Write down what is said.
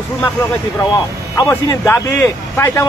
School ma khuloknai Tripura o. Abo chini dabi, tai tamo.